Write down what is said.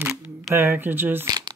Packages.